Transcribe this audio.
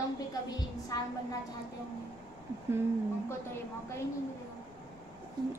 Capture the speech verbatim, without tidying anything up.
लोग भी कभी इंसान बनना चाहते होंगे, हम्म। उनको तो ये मौका ही नहीं मिलेगा।